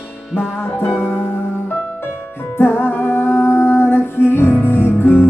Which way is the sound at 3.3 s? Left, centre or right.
Left.